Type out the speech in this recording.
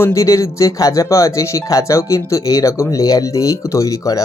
মন্দিরের যে খাজা পাওয়া যায় সেই খাজাও কিন্তু এইরকম লেয়ার দিয়েই তৈরি করা।